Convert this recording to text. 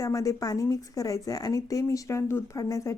त्यामध्ये पाणी मिक्स करायचं आहे आणि ते मिश्रण दूध फाडण्यासाठी.